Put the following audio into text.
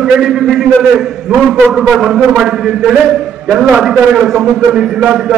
KDP meeting ಅಲ್ಲಿ 100 ಕೋಟಿ ರೂಪಾಯಿ ಮಂಜೂರು ಮಾಡಿದ್ದೀವಿ ಅಂತೇಳಿ ಎಲ್ಲ ಅಧಿಕಾರಿಗಳ ಸಮ್ಮುಖದಲ್ಲಿ ಜಿಲ್ಲಾಧಿಕಾರಿ.